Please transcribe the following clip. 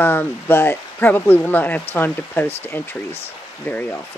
But probably will not have time to post entries very often.